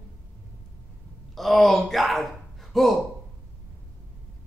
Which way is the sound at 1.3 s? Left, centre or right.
Centre.